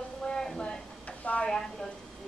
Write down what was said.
Somewhere, but sorry, I have to go to the